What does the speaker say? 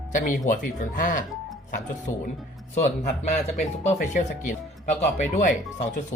จะมีหัว 4.5 3.0 ส่วนถัดมาจะเป็น Superficial Skin ประกอบไปด้วย 2.0